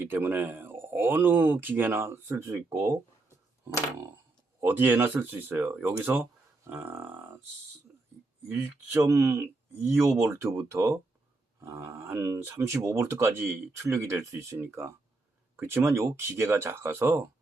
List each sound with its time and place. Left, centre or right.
0.0 s speech: right
4.6 s speech: right
6.7 s a sound: right
8.4 s speech: right